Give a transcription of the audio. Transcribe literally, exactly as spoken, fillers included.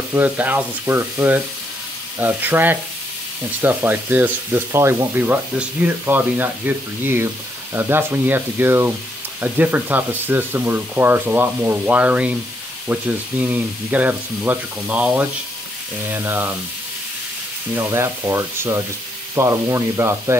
Foot, thousand square foot uh, track and stuff like this, this probably won't be right. This unit probably not good for you. Uh, that's when you have to go a different type of system where it requires a lot more wiring, which is meaning you gotta have some electrical knowledge and um, you know, that part. So I just thought I'd warn you about that.